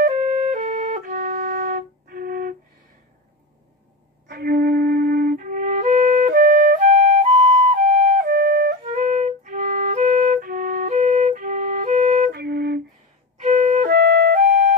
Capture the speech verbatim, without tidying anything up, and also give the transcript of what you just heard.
(no speech)